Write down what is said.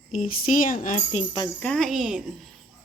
Easy ang ating pagkain.